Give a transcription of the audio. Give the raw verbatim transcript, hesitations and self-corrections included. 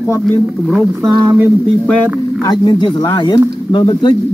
គាត់មានគម្រោងផ្សារ មានមន្ទីរពេទ្យ អាចមានជាសាលារៀននៅនៅតិច។